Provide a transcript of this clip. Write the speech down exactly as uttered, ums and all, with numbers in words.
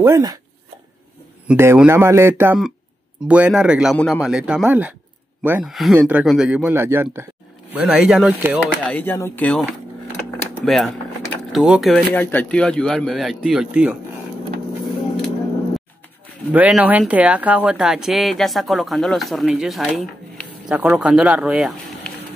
Buena. De una maleta buena arreglamos una maleta mala. Bueno, mientras conseguimos la llanta. Bueno, ahí ya no quedó, vea, ahí ya no quedó. Vea, tuvo que venir al tío a ayudarme, vea, el tío, el tío. Bueno, gente, acá J H ya está colocando los tornillos ahí. Está colocando la rueda.